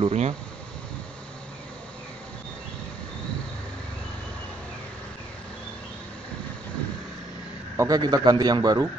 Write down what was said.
Alurnya. Oke, kita ganti yang baru.